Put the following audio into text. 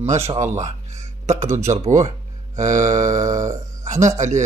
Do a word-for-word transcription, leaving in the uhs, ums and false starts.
ما شاء الله، تقدروا تجربوه. آه، حنا.